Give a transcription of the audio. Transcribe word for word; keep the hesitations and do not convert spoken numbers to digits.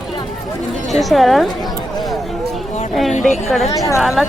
చూసారా? అండ్ ఇక్కడ చాలా.